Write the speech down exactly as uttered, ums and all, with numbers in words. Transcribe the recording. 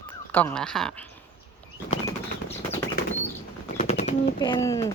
กล่องแล้วค่ะ นี่เป็น